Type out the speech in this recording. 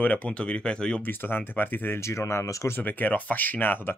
Appunto, vi ripeto, io ho visto tante partite del Girona l'anno scorso perché ero affascinato da